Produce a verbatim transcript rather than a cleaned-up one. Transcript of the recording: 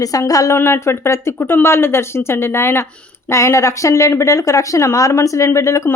సంఘాల్లో ఉన్నటువంటి ప్రతి కుటుంబాలను దర్శించండి నాయన. నాయన, రక్షణ లేని బిడ్డలకు రక్షణ, మారు మనసు లేని బిడ్డలకు.